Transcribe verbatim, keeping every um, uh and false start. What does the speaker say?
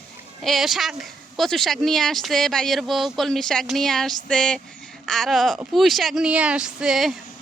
এ শাক, কচু শাক নিয়ে আসছে ভাইয়ের বউ, কলমি শাক নিয়ে আসছে, আর পুঁই শাক নিয়ে আসছে।